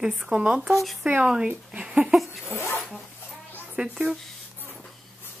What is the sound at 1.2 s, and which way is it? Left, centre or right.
Speech, centre.